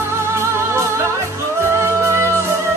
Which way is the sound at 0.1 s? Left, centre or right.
Right.